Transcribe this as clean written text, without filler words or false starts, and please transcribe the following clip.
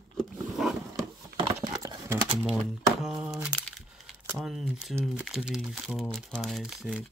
Pokemon cards. 1, 2, 3, 4, 5, 6.